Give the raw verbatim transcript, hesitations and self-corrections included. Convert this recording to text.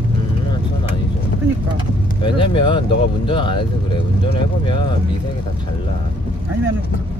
음, 천 아니죠. 그니까. 왜냐면 너가 운전 안 해서 그래. 운전을 해보면 미세하게 다 달라. 아니면은.